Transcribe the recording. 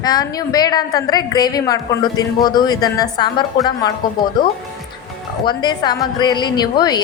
ನೀವು ಬೇಡ ಅಂತಂದರೆ ಗ್ರೇವಿ ಮಾಡಿಕೊಂಡು ತಿನ್ಬೋದು, ಇದನ್ನು ಸಾಂಬಾರು ಕೂಡ ಮಾಡ್ಕೋಬೋದು. ಒಂದೇ ಸಾಮಗ್ರಿಯಲ್ಲಿ ನೀವು.